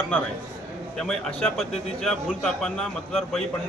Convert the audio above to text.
करणार आहे. त्यामुळे अशा पद्धतीच्या भूलतापांना मतदार बळी पडणार.